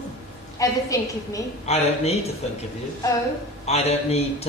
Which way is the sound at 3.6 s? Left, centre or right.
Left.